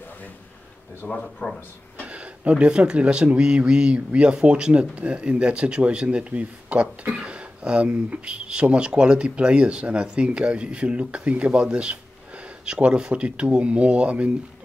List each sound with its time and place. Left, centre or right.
1.0 s speech: left
2.0 s a sound: right
2.5 s speech: right